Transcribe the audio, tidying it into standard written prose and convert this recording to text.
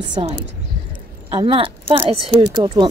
Side. And that is who God wants.